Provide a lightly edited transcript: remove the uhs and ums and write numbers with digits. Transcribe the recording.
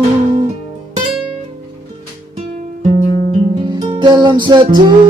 Dalam satu.